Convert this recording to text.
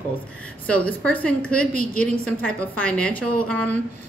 So this person could be getting some type of financial